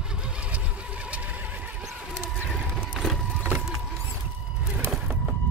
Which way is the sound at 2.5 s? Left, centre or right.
Centre.